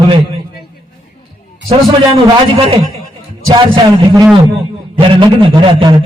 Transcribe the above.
હવે સરસ મજાનું રાજ કરે. ચાર ચાર દીકરીઓ જ્યારે લગ્ન કર્યા ત્યારે.